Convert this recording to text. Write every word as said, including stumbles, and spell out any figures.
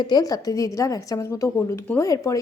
তেল, তাতে দিয়ে দিলাম এক চামচ মতো হলুদ গুঁড়ো। এরপরে।